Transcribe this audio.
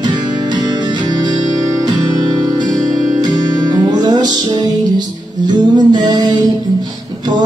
All the shaders illuminating.